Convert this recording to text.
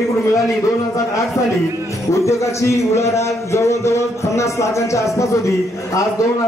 मिळाली. 2008 साली उद्योगाची उलाढाल जवळजवळ 50 लाखांच्या आसपास होती. आज दोन